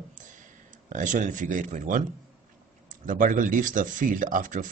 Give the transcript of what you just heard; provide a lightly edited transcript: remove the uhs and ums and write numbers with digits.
As shown in figure 8.1. The particle leaves the field after